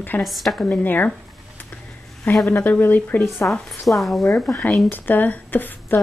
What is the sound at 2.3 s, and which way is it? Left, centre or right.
Speech, left.